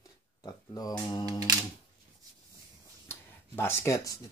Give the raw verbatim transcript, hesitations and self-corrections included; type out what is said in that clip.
Tatlong baskets.